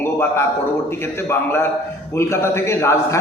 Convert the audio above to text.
বা তার পরবর্তী ক্ষেত্রে বাংলার কলকাতা থেকে রাজধানী।